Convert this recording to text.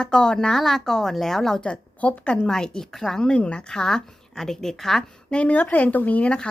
ก่อนนะลาก่อนแล้วเราจะพบกันใหม่อีกครั้งหนึ่งนะคะเด็กๆคะในเนื้อเพลงตรงนี้เนี่ยนะคะ